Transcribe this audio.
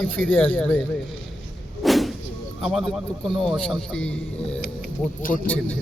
ফিরে আসবে। আমাদের তো কোনো অশান্তি বোধ করছে না।